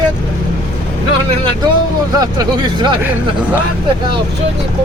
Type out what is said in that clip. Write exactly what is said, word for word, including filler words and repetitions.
Ну, ненадовго, завтра уїжджаємо назад, а сьогодні.